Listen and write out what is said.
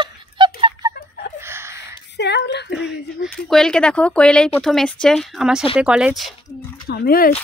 কোয়েলকে দেখো, কোয়েল এই প্রথম এসছে আমার সাথে কলেজ। আমিও।